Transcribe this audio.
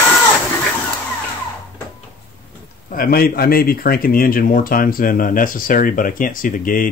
I may be cranking the engine more times than necessary, but I can't see the gauge.